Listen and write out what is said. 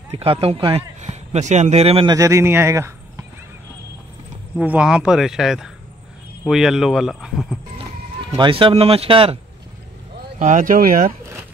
दिखाता हूँ कहाँ है, वैसे अंधेरे में नज़र ही नहीं आएगा। वो वहाँ पर है शायद, वो येलो वाला। भाई साहब नमस्कार, आ जाओ यार।